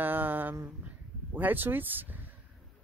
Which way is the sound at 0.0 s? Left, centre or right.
Right.